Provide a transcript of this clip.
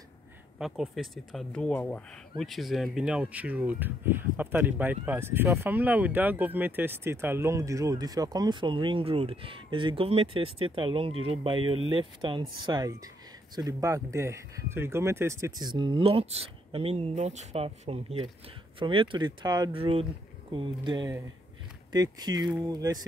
Back of estate Aduwawa, which is Benin Auchi Road after the bypass. If you are familiar with that government estate along the road, if you are coming from Ring Road, there's a government estate along the road by your left hand side. So the back there. So the government estate is not, I mean, not far from here. From here to the third road could take you, let's say,